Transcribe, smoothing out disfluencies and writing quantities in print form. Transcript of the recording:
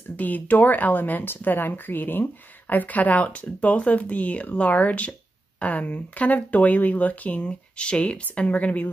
The door element that I'm creating, I've cut out both of the large kind of doily looking shapes, and we're going to be